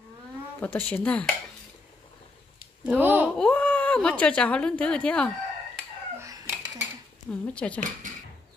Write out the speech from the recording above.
Bỏ tao xuyên ta. Ủa, mất chơi chả họ luôn thứ thế không? Ừ, mất chơi chả.